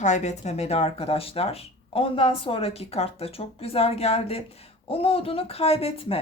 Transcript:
Kaybetmemeli arkadaşlar. Ondan sonraki kart da çok güzel geldi. Umudunu kaybetme.